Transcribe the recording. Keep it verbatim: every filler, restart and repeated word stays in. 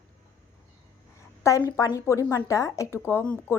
তাই আমি পানির পরিমাণটা একটু কম করে।